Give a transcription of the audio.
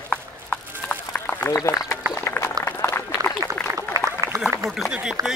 लो इधर। फोटो तो खींचते।